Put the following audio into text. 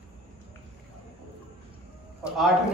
और 8।